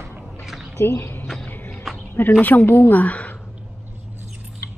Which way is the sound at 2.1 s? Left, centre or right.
Left.